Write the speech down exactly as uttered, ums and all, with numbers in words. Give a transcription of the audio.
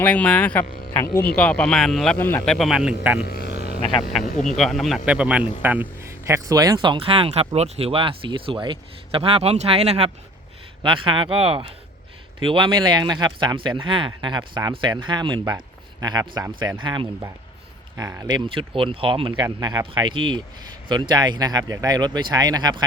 แรงม้าครับถังอุ้มก็ประมาณรับน้ำหนักได้ประมาณ หนึ่ง ตัน นะครับถังอุ้มก็น้ำหนักได้ประมาณ หนึ่ง ตัน แท็กสวยทั้งสองข้างครับรถถือว่าสีสวย สภาพพร้อมใช้นะครับ ราคาก็ ถือว่าไม่แรงนะครับสามแสนห้านะครับสามแสนห้าหมื่นบาทนะครับสามแสนห้าหมื่นบาท อ่าเล่มชุดโอนพร้อมเหมือนกันนะครับ ใครที่สนใจนะครับ อยากได้รถไว้ใช้นะครับใคร